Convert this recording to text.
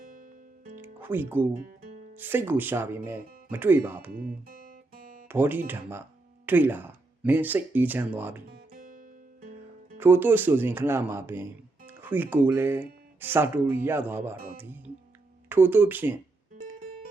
ဝီကိုစိတ်ကိုရှာပေမဲ့မတွေ့ပါဘူး။ဗောဓိဓမ္မတွေ့လားမင်းစိတ်အေးချမ်းသွားပြီ။ထို့သို့ဆိုစဉ်ခဏမှာပင်ဝီကိုလည်းစာတိုရီရသွားပါတော့သည်။ထို့သို့ဖြင့်။